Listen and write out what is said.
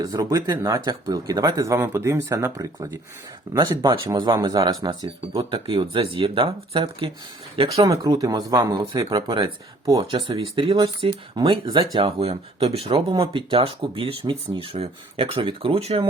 Зробити натяг пилки. Давайте з вами подивимося на прикладі. Значить, бачимо з вами зараз у нас є от такий от зазір, да, в цепки. Якщо ми крутимо з вами оцей прапорець по часовій стрілочці, ми затягуємо, тобі ж робимо підтяжку більш міцнішою. Якщо відкручуємо,